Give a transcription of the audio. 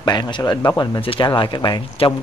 Bạn, rồi sau đó inbox mình sẽ trả lời các bạn trong.